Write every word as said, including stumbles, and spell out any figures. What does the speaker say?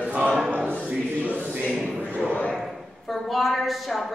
The tongue of the speechless sing for joy. For waters shall